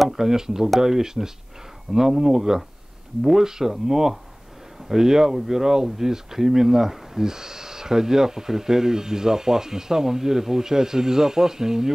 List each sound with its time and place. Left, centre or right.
0.1 s speech: centre